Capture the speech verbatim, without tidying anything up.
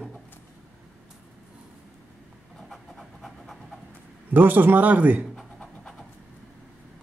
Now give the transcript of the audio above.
Δώσ' το σμαράγδι.